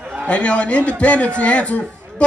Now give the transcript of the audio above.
And you know, an independent's the answer.